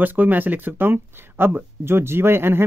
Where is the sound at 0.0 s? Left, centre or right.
Right.